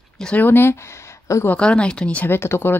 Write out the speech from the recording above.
で、それをね、よくわからない人に喋ったところ。